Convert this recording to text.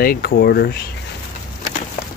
Leg quarters.